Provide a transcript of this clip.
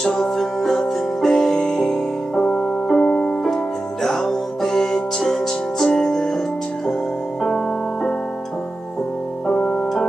Short for nothing, babe, and I won't pay attention to the time.